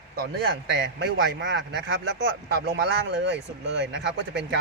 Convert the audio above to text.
ต่อเนื่องแต่ไม่ไวมากนะครับ แล้วก็ปรับลงมาล่างเลยสุดเลยนะครับ ก็จะเป็นการ